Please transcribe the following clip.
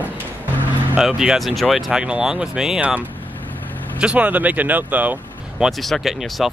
I hope you guys enjoyed tagging along with me. Just wanted to make a note though, once you start getting yourself